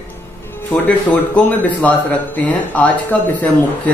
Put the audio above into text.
छोटे टोटकों में विश्वास रखते हैं। आज का विषय मुख्य।